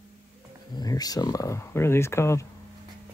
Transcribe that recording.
Here's some, what are these called?